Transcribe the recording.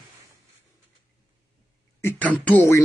I tan toxi.